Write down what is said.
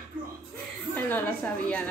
No lo sabía.